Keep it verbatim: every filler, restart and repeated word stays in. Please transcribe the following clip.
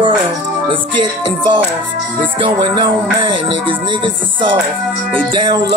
World, let's get involved. What's going on, man? Niggas, niggas are soft. They down low.